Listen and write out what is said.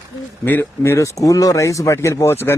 మీరు స్కూల్లో రైస్ పట్టుకెళ్ళిపోవచ్చు కానీ.